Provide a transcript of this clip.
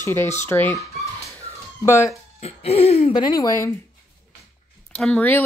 2 days straight. But anyway, I'm really